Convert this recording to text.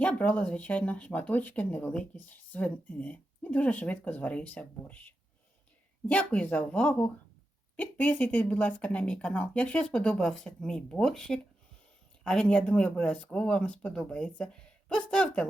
Я брала, звичайно, шматочки невеликі свинини. І дуже швидко зварився борщ. Дякую за увагу. Підписуйтесь, будь ласка, на мій канал. Якщо сподобався мій борщик, а він, я думаю, обов'язково вам сподобається, поставте